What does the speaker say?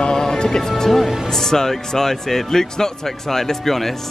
Our tickets for tonight. So excited. Luke's not so excited, let's be honest.